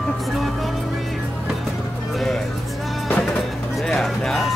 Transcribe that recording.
All right. Yeah, now.